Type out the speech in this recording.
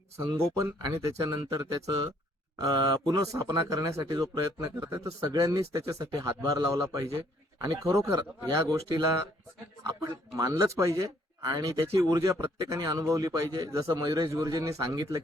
संगोपन आणि त्याच्यानंतर त्याचं पुनर्स्थापना करण्यासाठी जो प्रयत्न करताय, तर सगळ्यांनीच त्याच्यासाठी हातभार लावला पाहिजे आणि खरोखर या गोष्टीला आपण मानलंच पाहिजे आणि त्याची ऊर्जा प्रत्येकाने अनुभवली पाहिजे. जसं मयुरेश गुरुजींनी सांगितलं.